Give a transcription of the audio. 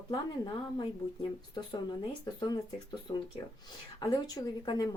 Плани на майбутнє стосовно неї, стосовно цих стосунків. Але у чоловіка немає.